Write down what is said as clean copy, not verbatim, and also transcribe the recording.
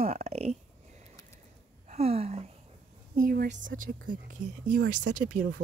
Hi. Hi. You are such a good kid. You are such a beautiful